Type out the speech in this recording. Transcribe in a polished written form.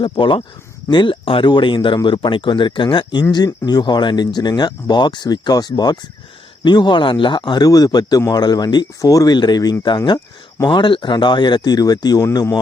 போகலாம். நெல் அறுவடை இயந்திரம் விற்பனைக்கு வந்திருக்குங்க. Engine new Holland இன்ஜினுங்க. Box Vikas box. New ஹாலாண்டில் 6010 model வண்டி, 4 வீல் டிரைவிங் தாங்க. மாடல் 2021.